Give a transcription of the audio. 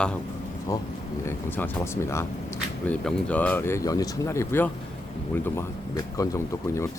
하고서 영상을 잡았습니다. 오늘 명절의 연휴 첫날이고요. 오늘도 뭐 몇 건 정도 고객님을.